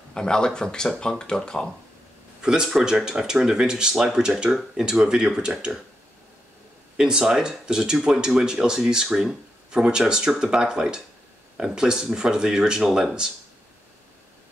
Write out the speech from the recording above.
I'm Alec from CassettePunk.com. For this project, I've turned a vintage slide projector into a video projector. Inside, there's a 2.2-inch LCD screen from which I've stripped the backlight and placed it in front of the original lens.